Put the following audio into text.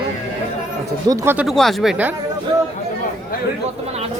আচ্ছা, দুধ কতটুকু আসবে এটা?